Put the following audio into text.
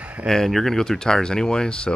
And you're gonna go through tires anyway, so